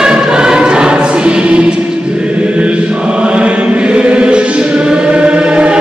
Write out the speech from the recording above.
Weiterzieht. Welch ein Geschenk.